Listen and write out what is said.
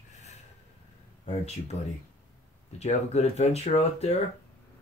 Aren't you, buddy? Did you have a good adventure out there?